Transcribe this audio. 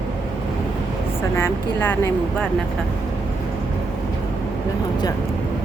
สนามกีฬาในหมู่บ้านนะคะ แล้วเราจะ